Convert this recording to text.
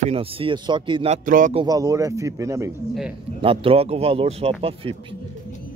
Financia, só que na troca o valor é FIP, né, amigo? É. Na troca o valor só para FIP.